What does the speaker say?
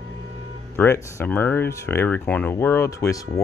Threats emerge from every corner of the world. Twist